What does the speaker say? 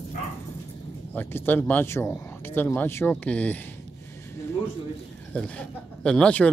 Aquí está el macho, aquí está el macho que... El Murcio, el Nacho.